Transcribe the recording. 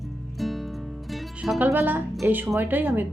সকালবেলা এই সময়টাই আমি।